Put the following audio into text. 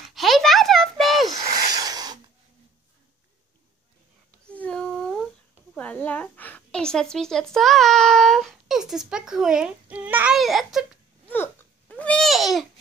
Hey, warte auf mich! So, voilà. Ich setze mich jetzt drauf. Ist es bequem? Nein, es tut weh.